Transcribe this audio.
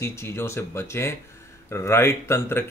चीजों से बचें। राइट तंत्र।